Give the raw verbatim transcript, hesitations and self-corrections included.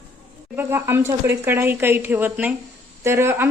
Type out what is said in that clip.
बघा, आमच्याकडे कढाई काही ठेवत नाही तर.